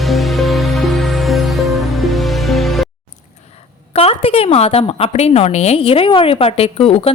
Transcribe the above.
கார்த்திகை மாதம் அப்படின்னோடனே இறை வழிபாட்டிற்கு உகந்த